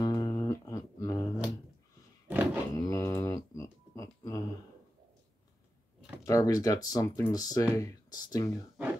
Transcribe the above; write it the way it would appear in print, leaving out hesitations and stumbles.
Darby's got something to say. Sting.